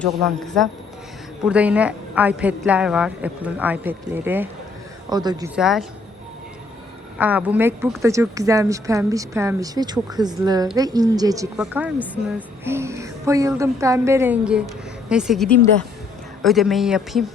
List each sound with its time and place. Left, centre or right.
0.0 s a woman's voice: centre
7.2 s a woman's voice: centre